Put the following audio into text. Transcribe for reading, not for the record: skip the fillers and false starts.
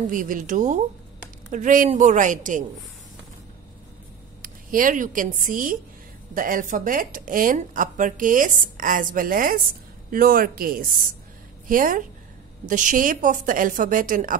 We will do rainbow writing. Here you can see the alphabet in uppercase as well as lowercase. Here the shape of the alphabet in